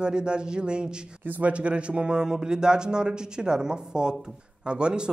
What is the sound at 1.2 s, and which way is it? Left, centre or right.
Speech, right.